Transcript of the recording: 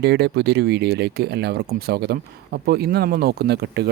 യുടെ പുതിയൊരു വീഡിയോയിലേക്ക് എല്ലാവർക്കും സ്വാഗതം. അപ്പോൾ ഇന്ന് നമ്മൾ നോക്കുന്ന കെട്ടുകൾ.